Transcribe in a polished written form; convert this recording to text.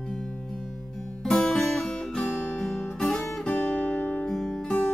(no speech)